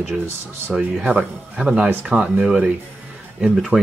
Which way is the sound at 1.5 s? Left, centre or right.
Centre.